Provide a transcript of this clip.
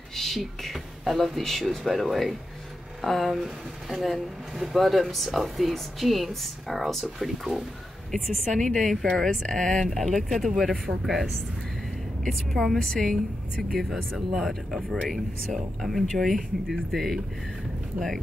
Chic. I love these shoes, by the way. And then the bottoms of these jeans are also pretty cool. It's a sunny day in Paris and I looked at the weather forecast. It's promising to give us a lot of rain, so I'm enjoying this day.